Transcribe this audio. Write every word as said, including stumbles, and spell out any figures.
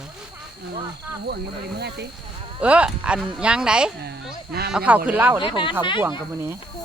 เออห่วงยังบ่ได้เมื่อติ เออ อันยังได เอาเข้าขึ้นเหล้าได้ของเขาห่วงกับมื้อนี้